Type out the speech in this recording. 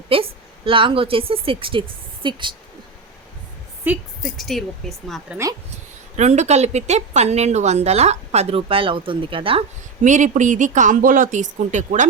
Rupees, long వచ్చేసి 660 rupees మాత్రమే. రెండు కలిపితే 1210 రూపాయలు అవుతుంది కదా. మీరు ఇప్పుడు ఇది కాంబోలో తీసుకుంటే కూడా.